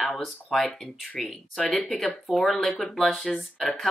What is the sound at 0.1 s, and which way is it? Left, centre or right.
Speech, centre.